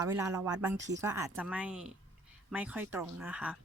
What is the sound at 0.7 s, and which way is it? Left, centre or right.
Speech, right.